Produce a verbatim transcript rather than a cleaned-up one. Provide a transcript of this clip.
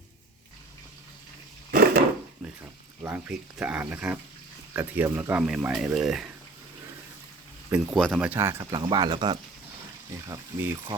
นี่ครับล้างพริกสะอาดนะครับ กระเทียมแล้วก็ใหม่ ๆ เลย เป็นครัวธรรมชาติครับหลังบ้านแล้วก็ นี่ครับ มีคอก